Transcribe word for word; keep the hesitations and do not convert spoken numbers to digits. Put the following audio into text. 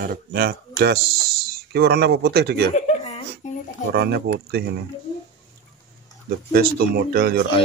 Mereknya Das. Ini warnanya apa putih, Dik, ya? Warnanya putih ini. The best to model your.